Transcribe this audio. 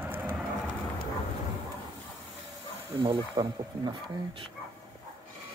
E o maluco para um pouquinho na frente.